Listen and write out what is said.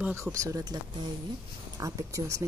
बहुत खूबसूरत लगता है ये, आप पिक्चर्स में।